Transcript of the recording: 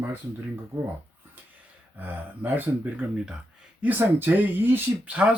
말씀드린 거고, 말씀드린 겁니다. 이상 제24.